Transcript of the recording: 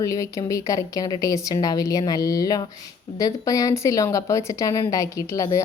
ഉള്ളി വെക്കുമ്പോൾ ഈ കറിക്ക് അങ്ങോട്ട് ടേസ്റ്റ് ഉണ്ടാവില്ല. നല്ല ഇതിപ്പോൾ ഞാൻ സിലോൺ കപ്പ വെച്ചിട്ടാണ് ഉണ്ടാക്കിയിട്ടുള്ളത്.